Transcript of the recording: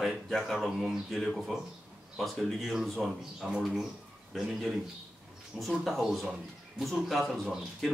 Jàkkaarloog moom, jëlee ko fa, parce que liggéeyul zone bi, amaluñu benn njëriñ, musul taxawu zone bi, musul kaasal zone bi. Kenn.